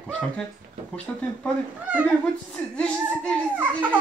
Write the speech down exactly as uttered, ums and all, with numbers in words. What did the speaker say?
Puštam te, puštam te, pade, ajde, vuci se, diži se, diži se, diži.